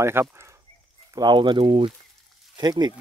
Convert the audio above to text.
นะครับ เรามาดู เทคนิค